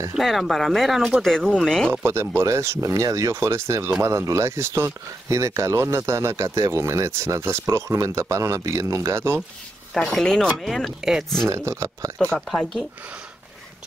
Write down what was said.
Μέρα παραμέρα, όποτε δούμε. Όποτε μπορέσουμε, μια-δυο φορές την εβδομάδα τουλάχιστον, είναι καλό να τα ανακατεύουμε έτσι, να τα σπρώχνουμε τα πάνω να πηγαίνουν κάτω. Τα κλείνουμε έτσι. Ναι, το καπάκι. Το καπάκι.